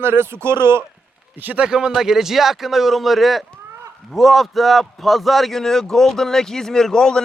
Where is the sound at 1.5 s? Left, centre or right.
Centre.